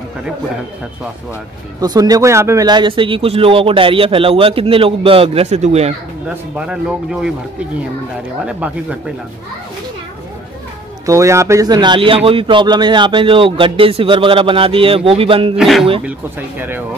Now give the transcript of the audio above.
करें पूरे स्वास्थ्य विभाग की। तो सुनने को यहाँ पे मिला है जैसे कि कुछ लोगों को डायरिया फैला हुआ है, कितने लोग ग्रसित हुए हैं? 10-12 लोग जो भी भर्ती किए हैं हमने डायरिया वाले, बाकी घर पे इलाज। तो यहाँ पे जैसे नालियाँ को भी प्रॉब्लम है, यहाँ पे जो गड्ढे सीवर वगैरह बना दिए वो भी बंद नहीं हुए। बिल्कुल सही कह रहे हो।